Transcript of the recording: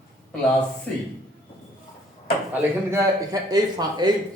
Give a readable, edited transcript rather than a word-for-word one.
Plus c। তাহলে এখানকার এখানে এই।